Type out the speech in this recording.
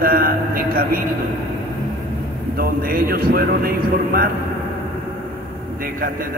De Cabildo, donde ellos fueron a informar de Catedral.